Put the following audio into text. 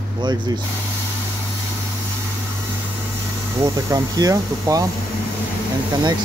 Like this. Water come here to pump and connects.